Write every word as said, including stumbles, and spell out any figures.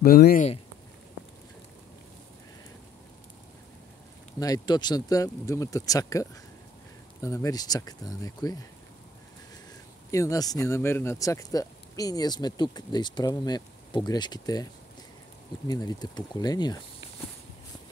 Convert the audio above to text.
Да не е най-точната думата цака, да намериш цаката на някой. И на нас ни е намерена цаката и ние сме тук да изправяме погрешките от миналите поколения.